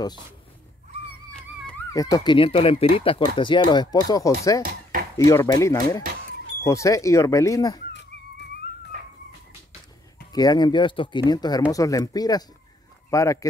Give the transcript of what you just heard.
Estos 500 lempiritas, cortesía de los esposos José y Orbelina, mire. José y Orbelina, que han enviado estos 500 hermosos lempiras para que